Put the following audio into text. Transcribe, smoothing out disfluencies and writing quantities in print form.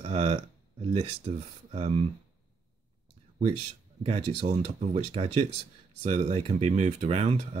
a list of which gadgets are on top of which gadgets so that they can be moved around.